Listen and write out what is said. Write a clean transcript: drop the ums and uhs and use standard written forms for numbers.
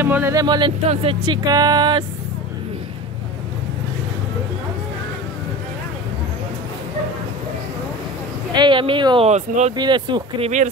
Démosle, démosle entonces, chicas. Hey amigos, no olvides suscribirse.